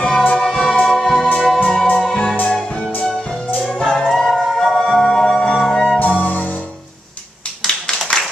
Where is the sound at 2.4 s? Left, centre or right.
Centre.